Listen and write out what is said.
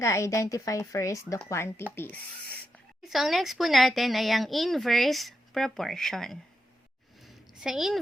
Identify first the quantities. So, ang next po natin ay ang inverse proportion. Sa